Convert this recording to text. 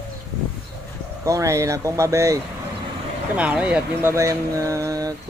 Con này là con 3B, cái màu nó hệt như 3B em.